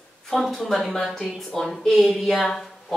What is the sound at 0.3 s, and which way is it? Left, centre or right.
A woman's voice, centre.